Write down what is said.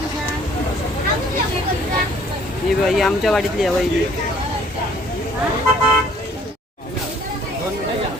ही बाई आमच्या वाडीतली आहे वहिनी.